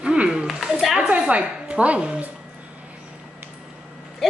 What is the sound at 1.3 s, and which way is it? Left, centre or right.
A woman's voice, right.